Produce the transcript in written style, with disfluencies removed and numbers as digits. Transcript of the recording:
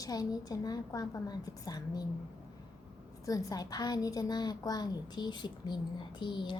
ใช้นี้จะหน้ากว้างประมาณ 13 มิล ส่วนสายผ้านี้จะหน้ากว้างอยู่ที่ 10 มิลนะที่